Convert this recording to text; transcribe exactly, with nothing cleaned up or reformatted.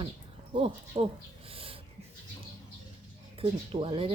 โอ้โอ้ ครึ่งตัวเลย.